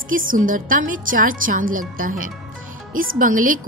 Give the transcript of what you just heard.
इसकी सुंदरता में चार चांद लगता है। इस बंगले को।